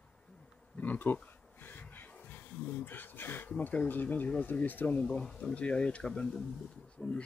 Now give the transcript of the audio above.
No tu. Nie wiem, coś, matka już gdzieś będzie chyba z drugiej strony, bo tam gdzie jajeczka będą, bo tu są już.